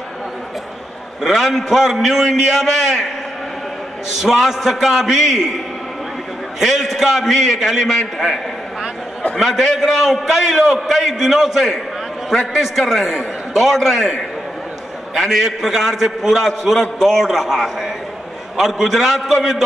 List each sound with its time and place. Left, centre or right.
1.2 s a man's voice: centre
4.2 s a man's voice: centre
6.6 s a man's voice: centre
9.4 s a man's voice: centre
15.1 s a man's voice: centre